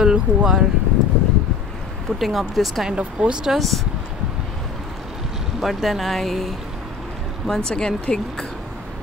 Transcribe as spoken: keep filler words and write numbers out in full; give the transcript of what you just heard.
Who are putting up this kind of posters, but then I once again think.